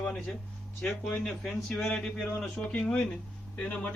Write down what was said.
છે. જે કોઈને ફેન્સી વેરાયટી પહેરવાનો શોખીન હોય ને, તો એના માટે.